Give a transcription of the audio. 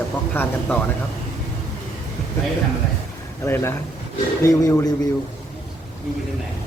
ป๊อกทานกันต่อนะครับ ไม่ทำอะไร อะไรนะ รีวิวรีวิว ดูไปทางไหน